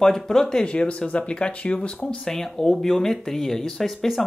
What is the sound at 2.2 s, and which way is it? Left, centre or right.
Speech, centre.